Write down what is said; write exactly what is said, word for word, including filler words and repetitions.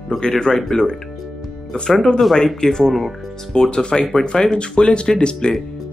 located right below it. The front of the Vibe K four Note sports a five point five inch Full H D display.